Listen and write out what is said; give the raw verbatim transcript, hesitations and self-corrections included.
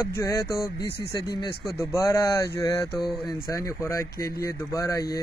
अब जो है तो बीसवीं सदी में इसको दोबारा जो है तो इंसानी खुराक के लिए दोबारा ये।